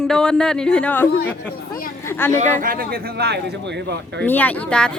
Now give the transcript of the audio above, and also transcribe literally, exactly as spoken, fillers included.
โดนเด้อนี่พี่น้อง อันนี้ก็ การเป็นทั้งไล่เลยเสมอให้บอก เมียอีตา